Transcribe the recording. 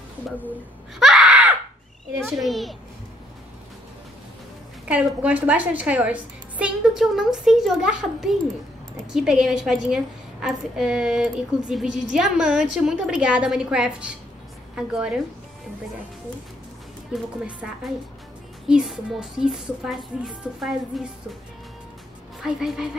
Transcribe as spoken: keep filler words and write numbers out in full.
O bagulho. Ah! Ele atirou em mim. Cara, eu gosto bastante de Skywars. Sendo que eu não sei jogar bem. Aqui peguei minha espadinha, uh, inclusive de diamante. Muito obrigada, Minecraft. Agora, eu vou pegar aqui e vou começar aí. Isso, moço, isso, faz isso, faz isso. Vai, vai, vai, vai.